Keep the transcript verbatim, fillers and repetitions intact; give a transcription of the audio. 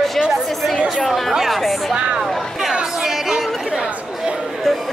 Just to see Joan Armatrading. Wow. Yes. Look at that.